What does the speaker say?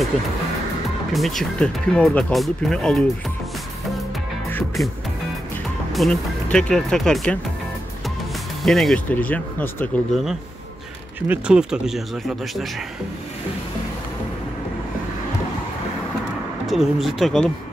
Bakın. Pimi çıktı. Pim orada kaldı. Pimi alıyoruz. Şu pim. Bunu tekrar takarken yine göstereceğim nasıl takıldığını. Şimdi kılıf takacağız arkadaşlar. Kılıfımızı takalım.